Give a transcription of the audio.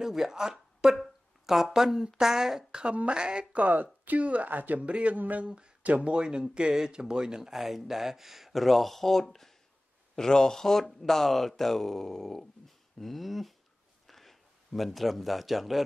នឹងវាអត់ពិត ក៏ប៉ុន្តែខ្មែរក៏ជឿអាចម្រៀងនឹងជាមួយនឹងគេជាមួយនឹងឯងដែរ រហូតដល់ទៅមិនត្រឹមតែចឹងទេ។